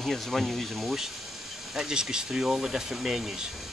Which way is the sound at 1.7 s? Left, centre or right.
Centre.